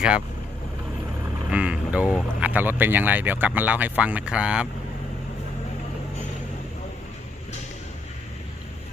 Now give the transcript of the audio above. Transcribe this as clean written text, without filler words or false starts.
ครับ ดูอรรถรสเป็นอย่างไร เดี๋ยวกลับมาเล่าให้ฟังนะครับ